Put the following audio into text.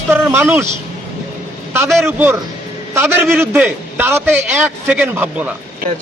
স্তরের মানুষ তাদের উপর, তাদের বিরুদ্ধে দাঁড়াতে এক সেকেন্ড ভাববো না।